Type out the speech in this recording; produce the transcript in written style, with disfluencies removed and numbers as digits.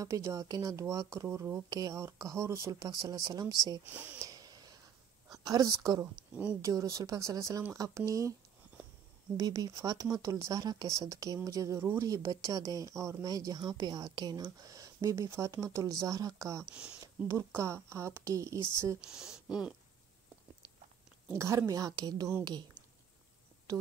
पे जाके ना दुआ करो रो के और कहो रसूल पाक सल्लल्लाहु अलैहि वसल्लम से अर्ज़ करो जो रसूल पाक सल्लल्लाहु अलैहि वसल्लम अपनी बीबी फ़ातिमातुल ज़हरा के सदक़े मुझे ज़रूर ही बच्चा दें और मैं यहाँ पे आके ना बीबी फ़ातिमातुल ज़हरा का बुरका आपकी इस घर में आके दूँगी। तो।